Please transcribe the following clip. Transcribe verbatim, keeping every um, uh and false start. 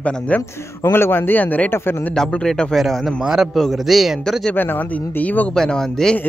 வந்து உங்களுக்கு வந்து அந்த rate of fire வந்து double rate of ஃபயரை வந்து மாறப்போகிறது. என் துறைச்சி பையனை வந்து இந்த ஈவோக்கு பையனை வந்து.